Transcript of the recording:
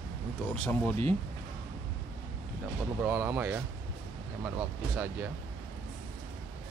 Untuk urusan bodi tidak perlu berlama-lama ya, hemat waktu saja.